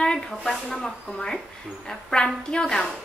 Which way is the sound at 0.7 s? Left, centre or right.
Centre.